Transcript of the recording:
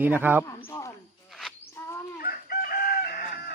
นี้นะครับ ถามก่อน ตาว่าไง